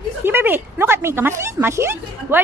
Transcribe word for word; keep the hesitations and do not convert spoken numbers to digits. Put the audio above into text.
Hey, baby, look at me. Come on, Mashi. Where